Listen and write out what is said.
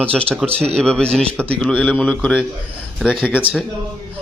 চেষ্টা করছি। এভাবে জিনিসপাতিগুলো এলোমেলো করে রেখে গেছে।